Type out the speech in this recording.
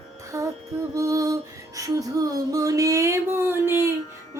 থাকবো শুধু মনে মনে।